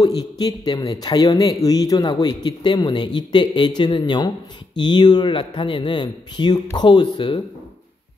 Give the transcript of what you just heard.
있기 때문에, 자연에 의존하고 있기 때문에. 이때 as는요, 이유를 나타내는 because.